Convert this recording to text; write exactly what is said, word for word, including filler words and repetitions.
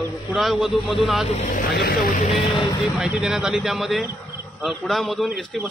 कुडाळमधून आज भाजपच्या वतीने जी माहिती देण्यात आली त्यामध्ये कुडाळमधून S T bus.